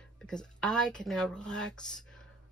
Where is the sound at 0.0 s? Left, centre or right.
Centre.